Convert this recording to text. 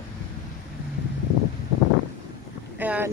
And